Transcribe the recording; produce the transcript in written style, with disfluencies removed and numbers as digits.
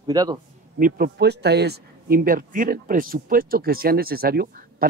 Cuidado. Mi propuesta es invertir el presupuesto que sea necesario para